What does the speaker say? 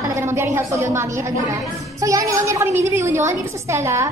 Talaga naman very helpful yun, Mami Almira. So yan, ngayon meron kami mini reunion dito sa Stella.